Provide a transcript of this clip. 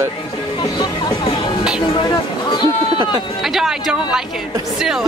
I don't like it. Still.